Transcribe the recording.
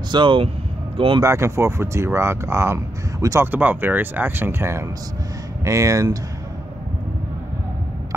So going back and forth with DRock, we talked about various action cams, and